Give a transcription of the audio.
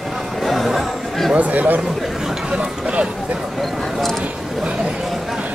Boss ఎలా?